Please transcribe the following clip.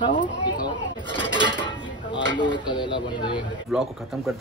दिखाओ। आलू और करेला बन रही है। ब्लॉग को ख़त्म करते।